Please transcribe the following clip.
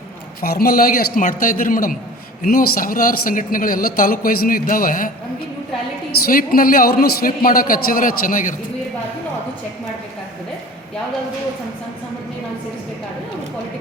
Formal ಆಗಿ ಅಷ್ಟು ಮಾಡ್ತಾ ಇದ್ದೀರಿ ಮೇಡಮ್. ಇನ್ನೂ ಸಾವಿರಾರು ಸಂಘಟನೆಗಳು ಎಲ್ಲ ತಾಲೂಕು ವೈಸ್ನು ಇದ್ದಾವೆ. ನಮಗೆ ನ್ಯೂಟ್ರಾಲಿಟಿ. ಸ್ವೀಪ್ನಲ್ಲಿ ಅವ್ರನ್ನೂ ಸ್ವೀಪ್ ಮಾಡೋಕೆ ಹಚ್ಚಿದ್ರೆ ಚೆನ್ನಾಗಿರುತ್ತೆ. ಇದು ಇರಬಾರ್ದು. ನಾವು ಅದು ಚೆಕ್ ಮಾಡಬೇಕಾಗ್ತದೆ. ಯಾವುದಾದ್ರೂ ಸಂಘ ಸಂಘಟನೆ ನಾವು ಸೇರಿಸಬೇಕಾದ್ರೆ ಅವರು.